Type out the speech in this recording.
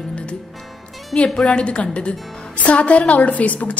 നീ എപ്പോഴാണിത് കണ്ടത്? സാധാരണ അവളുടെ ഫേസ്ബുക്ക്.